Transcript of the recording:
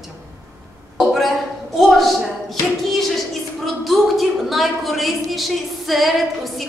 Добре. Отже, який же ж із продуктів найкорисніший серед усіх?